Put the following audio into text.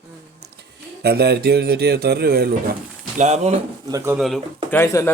2176 രൂപയുള്ളൂ കേട്ടോ. ലാഭമാണ് എന്തൊക്കെ വന്നാലും. ഗൈസ്.